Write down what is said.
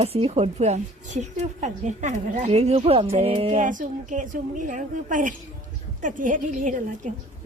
สีขนเฟือง สีคือผักเนี่ยก็ได้ หรือคือเฟืองเด้ แกซุ่มเกะซุ่มอีหยังคือไป กะเทียที่นี่นั่นล่ะจ้ะ